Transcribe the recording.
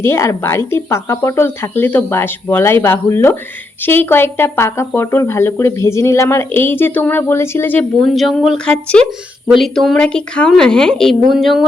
আর বাড়িতে পাকা পটল থাকলে তো বাস বলাই বাহুল্য। সেই কয়েকটা পাকা পটল ভালো করে ভেজে নিলাম। আর এই যে তোমরা বলেছিলে যে বন জঙ্গল খাচ্ছে, বলি তোমরা কি খাও না? হ্যাঁ, এই বন জঙ্গল।